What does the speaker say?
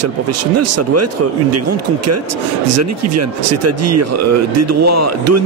Professionnel, ça doit être une des grandes conquêtes des années qui viennent, c'est-à-dire des droits donnés.